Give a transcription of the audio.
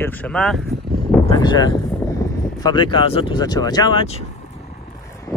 Pierwsze ma, także fabryka azotu zaczęła działać.